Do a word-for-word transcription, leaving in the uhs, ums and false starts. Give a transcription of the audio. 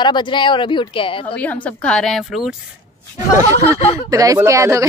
बारह बज रहे हैं और अभी उठ के आया है। तो अभी हम सब खा रहे हैं फ्रूट्स। तो गाइस कैद हो गए।